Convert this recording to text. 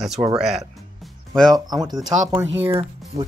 That's where we're at. Well, I went to the top one here, which